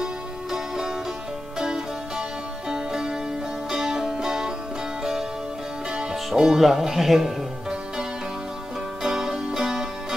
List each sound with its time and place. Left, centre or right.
0.0 s music: centre
5.9 s speech: right
9.0 s music: centre